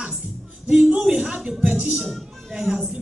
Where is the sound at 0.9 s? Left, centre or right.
Centre.